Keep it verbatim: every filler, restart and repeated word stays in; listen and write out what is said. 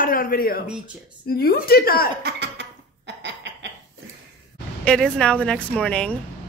It on video. Beaches. You did not. It is now the next morning.